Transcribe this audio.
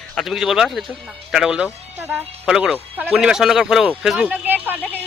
আর তুমি কিছু বলবা কিছু? টাটা বলে দাও। টাটা। ফলো করো পূর্ণিমা স্বর্ণকার, ফলো ফেসবুক। কর্ণকে।